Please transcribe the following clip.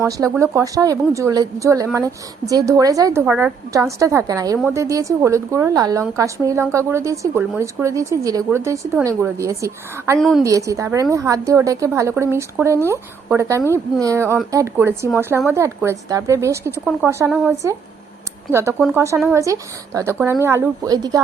মশলাগুলো কষায় এবং জ্বলে জ্বলে মানে যে ধরে যায়, ধরার চান্সটা থাকে না। এর মধ্যে দিয়েছি হলুদ গুঁড়ো, লাল লঙ্কা, কাশ্মীরি লঙ্কা গুঁড়ো দিয়েছি, গোলমরিচ গুঁড়ো দিয়েছি, জিরে গুঁড়ো দিয়েছি, ধনে গুঁড়ো দিয়েছি আর নুন দিয়েছি। তারপরে আমি হাত দিয়ে ওটাকে ভালো করে মিক্সড করে নিয়ে ওটাকে আমি অ্যাড করেছি, মশলার মধ্যে অ্যাড করেছি। তারপরে বেশ কিছুক্ষণ কষানো হয়েছে। যতক্ষণ কষানো হয়েছে ততক্ষণ আমি আলুর এদিকে।